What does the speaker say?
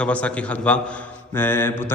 Kawasaki H2, bo